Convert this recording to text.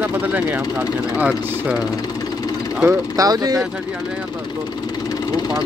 बदलेंगे हम साल 6 महीने। अच्छा, तो ताऊ जी 65 वाले या 2 5।